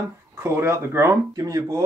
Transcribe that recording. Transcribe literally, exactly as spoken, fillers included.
Called out the Grom. Give me your board.